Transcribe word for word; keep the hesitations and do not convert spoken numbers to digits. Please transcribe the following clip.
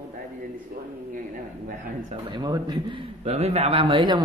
Đấy, đi lên đi xuống, nghe người ta vào sáu bảy mốt, vừa mới vào ba mấy xong.